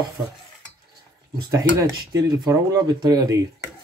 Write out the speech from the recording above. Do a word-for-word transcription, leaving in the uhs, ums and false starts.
تحفة، مستحيل هتشتري الفراولة بالطريقة دي.